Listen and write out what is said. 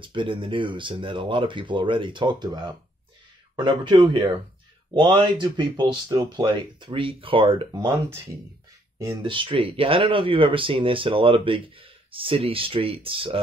Been in the news and that a lot of people already talked about. Or number two here, why do people still play three-card Monte in the street? Yeah, I don't know if you've ever seen this in a lot of big city streets.